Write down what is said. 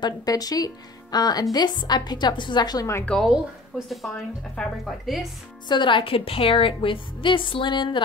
bed sheet. And this I picked up, this was actually my goal, was to find a fabric like this so that I could pair it with this linen that